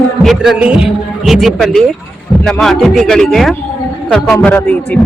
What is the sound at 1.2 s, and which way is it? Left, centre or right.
A woman's voice, centre.